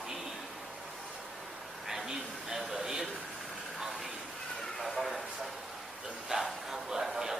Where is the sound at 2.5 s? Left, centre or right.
Centre.